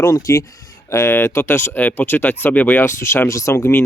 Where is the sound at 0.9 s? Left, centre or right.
Left.